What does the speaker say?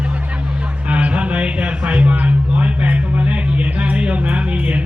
ท่านใดจะใส่บาตร108ก็มาแลกเหรียญได้นะโยมนะมีเหรียญ